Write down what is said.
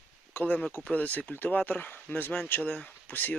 Коли ми купили цей культиватор, ми зменшили посів.